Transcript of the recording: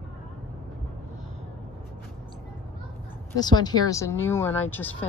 This one here is a new one I just finished.